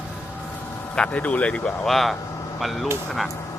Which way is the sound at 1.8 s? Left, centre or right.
Centre.